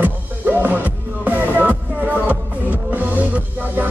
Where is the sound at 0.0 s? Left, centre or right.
Right.